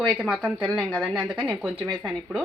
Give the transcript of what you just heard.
అయితే మాత్రం తినలేం కదండి, అందుకని నేను కొంచెం వేసాను. ఇప్పుడు.